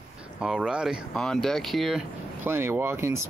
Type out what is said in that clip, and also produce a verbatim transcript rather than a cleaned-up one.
Alrighty, on deck here, plenty of walking space.